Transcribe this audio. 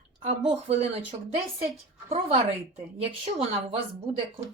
Або хвилиночок 10 проварити, якщо вона у вас буде крупна.